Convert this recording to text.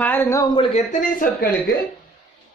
பாருங்க, உங்களுக்கு எத்தனை சொற்களுக்கு